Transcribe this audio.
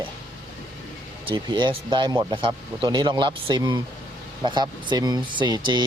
GPS ได้หมดนะครับ ตัวนี้รองรับซิม นะครับซิม 4G